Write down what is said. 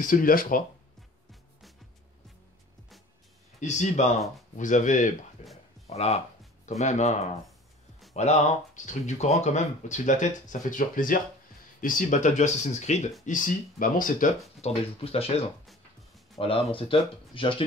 Celui-là, je crois. Ici, ben, vous avez, voilà, quand même, hein, voilà, hein, petit truc du Coran quand même, au-dessus de la tête, ça fait toujours plaisir. Ici, bah, t'as du Assassin's Creed. Ici, bah, mon setup. Attendez, je vous pousse la chaise. Voilà, mon setup. J'ai acheté